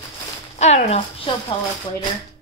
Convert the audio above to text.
I don't know. She'll tell us later.